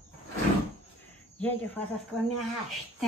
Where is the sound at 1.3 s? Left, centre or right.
Centre.